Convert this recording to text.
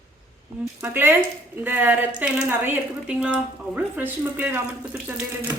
மக்களே, இந்த ரத்தம் எல்லாம் நிறைய இருக்குது பார்த்தீங்களா? அவ்வளோ ஃப்ரெஷ் மக்களே. ராமன்புத்தூர் சந்தையில் இந்த.